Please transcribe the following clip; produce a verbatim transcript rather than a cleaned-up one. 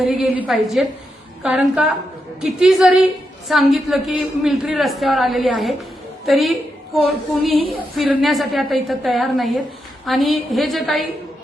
घरी गेली पाहिजेत, कारण का किती जरी सांगितलं की मिलिटरी रस्त्यावर आलेली आहे तरी को- कोणीही फिरण्यासाठी आता इथं तयार नाहीयेत. आणि हे जे काही